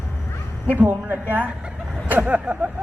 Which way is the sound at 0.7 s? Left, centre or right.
Right.